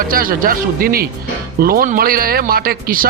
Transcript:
50,000 સુધીની લોન મળી રહે માટે કિસાન.